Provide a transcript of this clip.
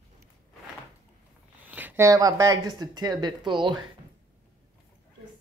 And my bag just a tad bit full.